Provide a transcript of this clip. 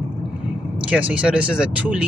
Okay, so he said this is a 2